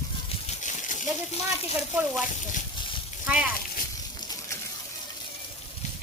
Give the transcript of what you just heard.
लगेच मातीकडे पळू वाटतं. हाय.